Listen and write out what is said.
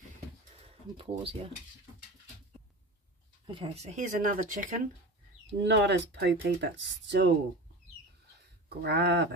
And pause here. Okay, so here's another chicken. Not as poopy, but still grab.